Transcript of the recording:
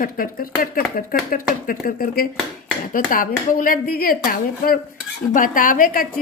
Cut cut cut cut cut cut cut cut cut cut cut करके या तो तावे पर उलट दीजिए, तावे पर, तावे का।